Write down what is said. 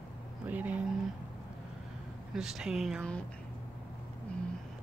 Waiting and just hanging out.